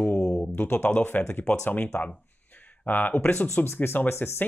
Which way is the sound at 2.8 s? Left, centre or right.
Left.